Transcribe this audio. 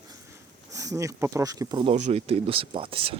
Сніг потрошки продовжує йти і досипатися.